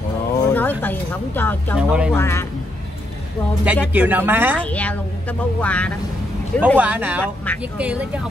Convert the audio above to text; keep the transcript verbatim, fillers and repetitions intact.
Tôi nói tiền không cho cho bó quà. Cha Việt Kiều nào má? Mẹ luôn cái bó quà đó. Bó quà nào? Việt Kiều đó chứ không.